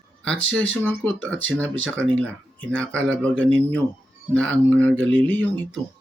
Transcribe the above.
At siya ay sumagot at sinabi sa kanila, "Inaakala baga ninyo na ang mga Galileyong ito